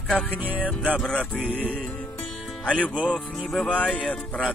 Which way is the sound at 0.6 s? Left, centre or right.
Left.